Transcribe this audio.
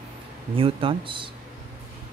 Newtons.